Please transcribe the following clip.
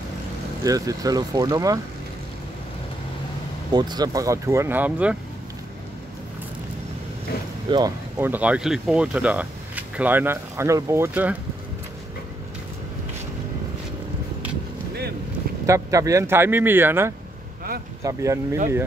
Hier ist die Telefonnummer. Bootsreparaturen haben sie. Ja, und reichlich Boote da. Kleine Angelboote. ทะเบียนไทยไม่มีอะนะ ทะเบียนไม่มี